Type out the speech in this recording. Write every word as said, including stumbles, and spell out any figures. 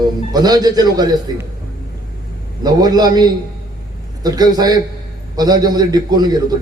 पन्हाळ्याचे लोक आले असतील. नव्वदला आम्ही तटकरे साहेब पन्हाळ्यामध्ये डिपकोन गेलो होतो.